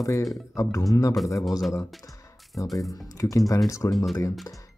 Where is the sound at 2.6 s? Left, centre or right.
Left.